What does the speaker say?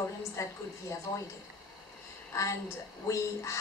Problems that could be avoided. And we